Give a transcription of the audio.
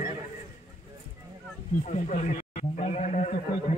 Bengal tigers को कोई।